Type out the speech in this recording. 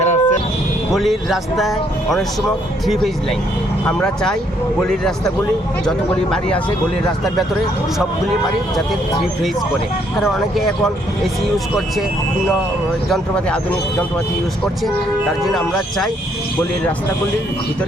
গলির রাস্তায় অনেক সময় three phase line. আমরা চাই গলির রাস্তাগুলি, যতগুলি বাড়ি আছে গলির রাস্তার ভেতরে সবগুলি বাড়ি যাতে থ্রি ফেজ করে, কারণ অনেকে এখন এসি ইউজ করছে, বিভিন্ন যন্ত্রপাতি, আধুনিক যন্ত্রপাতি ইউজ করছে। তার জন্য আমরা চাই গলির রাস্তাগুলির ভিতরে।